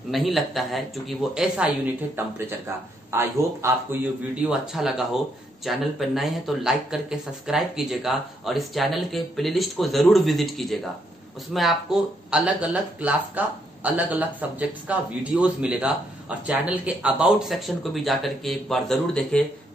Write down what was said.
नहीं लगता है, क्योंकि वो ऐसा यूनिट है टेम्परेचर का। I hope आपको ये वीडियो अच्छा लगा हो। चैनल पर नए हैं तो लाइक करके सब्सक्राइब कीजिएगा और इस चैनल के प्लेलिस्ट को जरूर विजिट कीजिएगा। उसमें आपको अलग अलग क्लास का अलग अलग सब्जेक्ट्स का वीडियोस मिलेगा और चैनल के अबाउट सेक्शन को भी जाकर के एक बार जरूर देखें।